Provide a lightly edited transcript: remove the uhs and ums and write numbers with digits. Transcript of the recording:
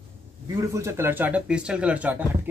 Beautiful सा colour chart है, pastel colour chart है, हटके।